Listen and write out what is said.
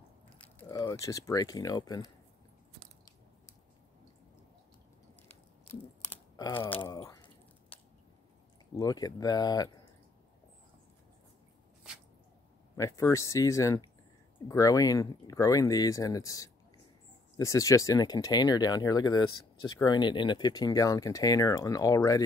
Oh, it's just breaking open. Oh, look at that. My first season growing these, and this is just in a container down here. Look at this, just growing it in a 15-gallon container, and already.